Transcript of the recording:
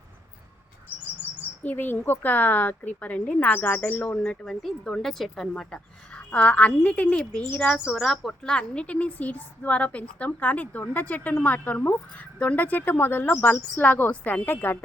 ఇది ఇంకొక క్రీపర్ అండి, నా గార్డెన్లో ఉన్నటువంటి దొండ చెట్టు అనమాట. అన్నిటినీ బీర, సొర, పొట్ల అన్నిటినీ సీడ్స్ ద్వారా పెంచుతాం. కానీ దొండ చెట్టును మాత్రము దొండ చెట్టు మొదల్లో బల్బ్స్ లాగా వస్తాయి, అంటే గడ్డ.